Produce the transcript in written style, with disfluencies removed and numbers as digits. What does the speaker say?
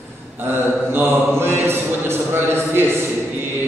Но мы сегодня собрались здесь, и